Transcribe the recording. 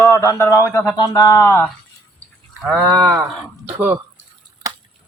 ঠান্ডার বাবা হইতাছে ঠান্ডা। হ্যাঁ।